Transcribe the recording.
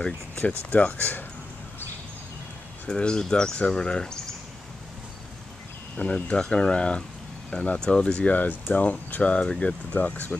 To catch ducks. So there's the ducks over there, and they're ducking around. And I told these guys, don't try to get the ducks with